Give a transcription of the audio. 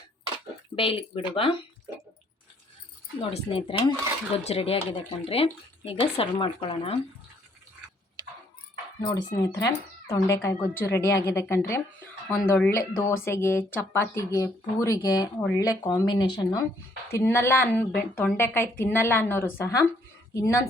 ಬೇಯಲಿಕ್ಕೆ ಬಿಡುವ. ನೋಡಿ ಸ್ನೇಹಿತರೆ, ಗೊಜ್ಜು ರೆಡಿಯಾಗಿದೆ ಕಣ್ರಿ. ಈಗ ಸರ್ವ್ ಮಾಡ್ಕೊಳ್ಳೋಣ. ನೋಡಿ ಸ್ನೇಹಿತರೆ, ತೊಂಡೆಕಾಯಿ ಗೊಜ್ಜು ರೆಡಿಯಾಗಿದೆ ಕಣ್ರಿ. ಒಂದೊಳ್ಳೆ ದೋಸೆಗೆ, ಚಪಾತಿಗೆ, ಪೂರಿಗೆ ಒಳ್ಳೆ ಕಾಂಬಿನೇಷನ್ನು. ತೊಂಡೆಕಾಯಿ ತಿನ್ನಲ್ಲ ಅನ್ನೋರು ಸಹ ಇನ್ನೊಂದು.